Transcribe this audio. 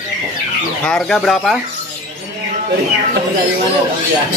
Harga berapa? Dari mana?